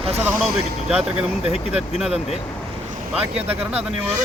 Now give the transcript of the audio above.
ಕಸ ತಗೊಂಡು ಹೋಗಬೇಕಿತ್ತು ಜಾತ್ರೆಗೆ ಮುಂದೆ ಹೆಕ್ಕಿದ ದಿನದಂದೇ. ಬಾಕಿ ಆದ ಕಾರಣ ಅದನ್ನು ಇವರು.